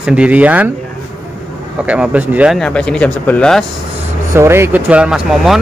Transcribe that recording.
Sendirian, pakai mobil sendirian, nyampe sini jam 11 sore ikut jualan Mas Momon.